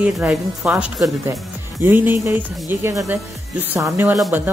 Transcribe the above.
ये driving fast कर देता है। यही नहीं गाइस, ये क्या करता है, जो सामने वाला बंदा।